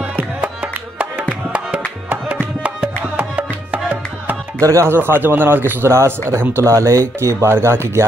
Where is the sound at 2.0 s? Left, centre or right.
Right.